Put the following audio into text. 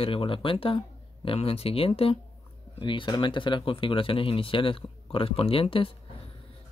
Agregó la cuenta, le damos en siguiente y solamente hacer las configuraciones iniciales correspondientes.